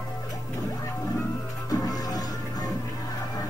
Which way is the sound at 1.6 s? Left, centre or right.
Left.